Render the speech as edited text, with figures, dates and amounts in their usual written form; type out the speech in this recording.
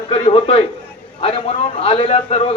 होतोय आणि म्हणून आलेल्या सर्व.